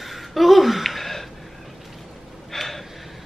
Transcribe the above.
Ooh.